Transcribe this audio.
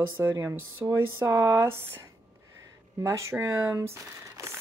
Sodium soy sauce, mushrooms.